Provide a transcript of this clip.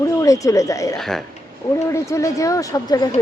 উড়ে উড়ে চলে যায় এরা। হ্যাঁ, উড়ে উড়ে চলে যেও সব জায়গায়।